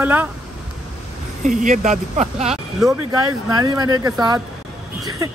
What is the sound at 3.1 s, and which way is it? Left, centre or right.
Speech, centre.